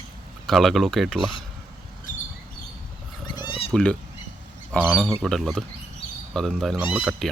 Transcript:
കളകളൊക്കെ ആയിട്ടുള്ള പുല്ല് ആണ് ഇവിടെ ഉള്ളത്. അപ്പോൾ അതെന്തായാലും നമ്മൾ കട്ട് ചെയ്യണം.